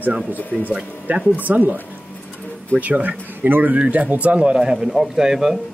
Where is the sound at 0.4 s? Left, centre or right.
Left.